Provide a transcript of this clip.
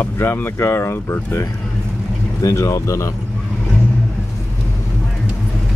Driving the car on his birthday. The engine all done up.